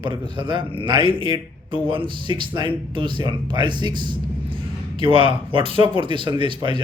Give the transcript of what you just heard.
संपर्क साधा 9821692756 किंवा व्हॉट्सअपवरती संदेश पाहिजे.